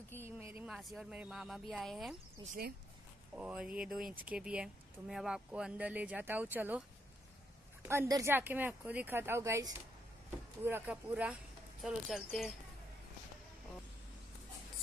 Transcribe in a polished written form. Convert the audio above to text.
क्योंकि मेरी मासी और मेरे मामा भी आए हैं इसलिए, और ये 2 इंच के भी है। तो मैं अब आपको अंदर ले जाता हूँ, चलो अंदर जाके मैं आपको दिखाता हूँ गाइस पूरा का पूरा। चलो चलते हैं।